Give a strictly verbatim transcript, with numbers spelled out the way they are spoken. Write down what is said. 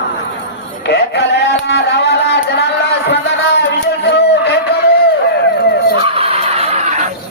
కేకలేయాలా, రావాలా జనాల్లో స్పందన, విజుల్స్, కేకలు.